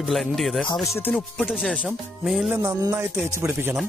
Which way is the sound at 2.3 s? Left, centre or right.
Centre.